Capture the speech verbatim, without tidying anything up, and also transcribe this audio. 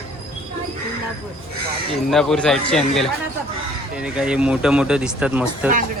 इंदापूर साईडचे आणलेलं. ते काही मोठं मोठं दिसतात मस्त.